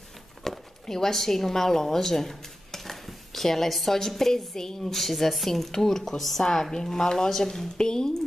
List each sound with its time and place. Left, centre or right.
0.4 s speech: centre